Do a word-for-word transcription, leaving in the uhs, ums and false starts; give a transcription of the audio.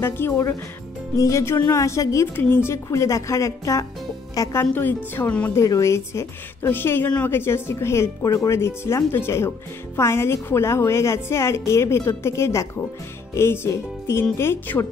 বাকি ওর নিজের জন্য আসা গিফট নিজে খুলে দেখার একটা একান্ত ইচ্ছা ওর মধ্যে রয়েছে, তো সেই জন্য ওকে জাস্ট একটু হেল্প করে করে দিচ্ছিলাম। তো যাই হোক, ফাইনালি খোলা হয়ে গেছে। আর এর ভেতর থেকে দেখো, এই যে তিনটে ছোট্ট।